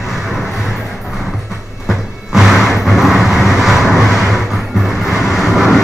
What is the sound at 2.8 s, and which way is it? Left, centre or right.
Vehicle, centre.